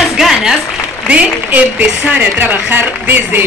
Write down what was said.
Ganas de empezar a trabajar desde